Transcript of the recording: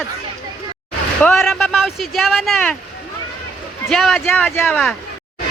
हो रंबा मावशी, जेवा ना, जेवा जेवा जेवा.